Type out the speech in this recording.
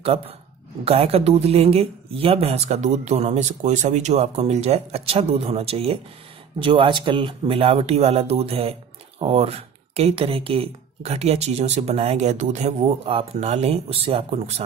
Cup गाय का दूध लेंगे या भैंस का दूध, दोनों में से कोई सा भी जो आपको मिल जाए। अच्छा दूध होना चाहिए। जो आजकल मिलावटी वाला दूध है और कई तरह के घटिया चीज़ों से बनाया गया दूध है वो आप ना लें, उससे आपको नुकसान।